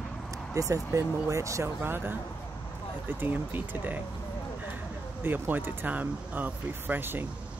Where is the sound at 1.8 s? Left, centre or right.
Right.